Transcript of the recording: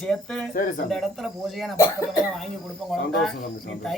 சேர்த்து இந்த இடத்துல பூஜையை நான் பக்கத்துல வாங்கி கொடுப்பேன் குழந்தை. நீ.